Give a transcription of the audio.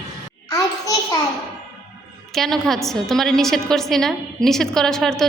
কেন খাচ্ছ? তোমার নিষেধ করছি না? নিষেধ করা শর্ত।